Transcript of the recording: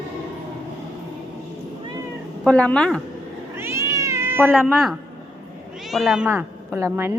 போலாமா? போலாமா? போலாமா? போலாமா?